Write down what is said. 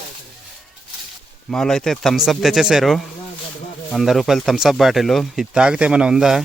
మాలో అయితే థమ్స్అప్ తెచ్చేసారు. 100 రూపాయలు Thums Up bottle. ఇది తాగితే ఏమైనా ఉందా?